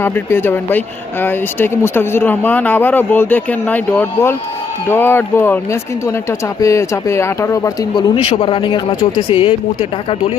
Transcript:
Update পেয়ে যাবেন ভাই। স্ট্রাইকে মুস্তাফিজুর রহমান, আবারও বল দেখেন নাই, dot ball, dot ball. Match কিন্তু অনেকটা চাপে চাপে, 18 ওভার 3 বল, 19 ওভার রানিংয়ের খেলা চলতেছে এই মুহূর্তে। ঢাকার দলীয়।